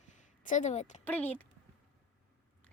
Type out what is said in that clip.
Це Давид. Привіт.